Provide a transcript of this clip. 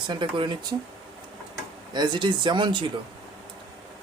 করে নিচ্ছি, as it is যেমন ছিল।